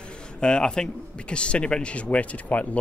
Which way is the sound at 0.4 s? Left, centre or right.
Centre.